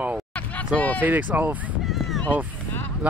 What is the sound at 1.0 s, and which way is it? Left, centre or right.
Speech, right.